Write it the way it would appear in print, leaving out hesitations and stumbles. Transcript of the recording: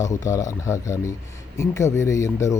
తాలా అన్హా కానీ, ఇంకా వేరే ఎందరో.